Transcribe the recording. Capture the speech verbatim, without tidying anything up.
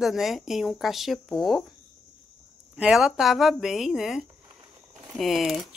Né, em um cachepô. Ela tava bem, né? É,